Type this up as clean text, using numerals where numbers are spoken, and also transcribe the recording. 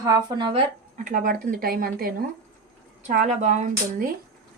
Half an hour అట్లా పడుతుంది time అంతేను. చాలా బాగుంటుంది.